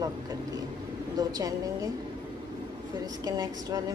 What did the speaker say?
Lock कर दिए। 2 चैन लेंगे, फिर इसके नेक्स्ट वाले।